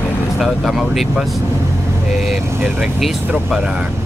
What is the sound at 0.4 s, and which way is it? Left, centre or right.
Speech, centre.